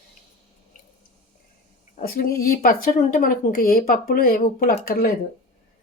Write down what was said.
అసలు ఈ పచ్చడి ఉంటే మనకు ఇంకా ఏ పప్పులు ఏ ఉప్పులు అక్కర్లేదు.